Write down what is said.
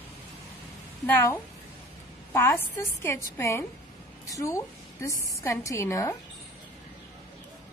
Now pass the sketch pen through this container.